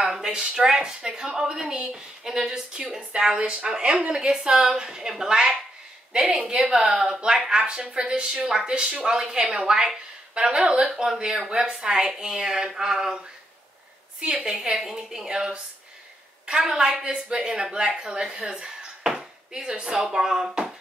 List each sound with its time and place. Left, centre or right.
0.3 s a woman's voice: right
14.2 s a woman's voice: right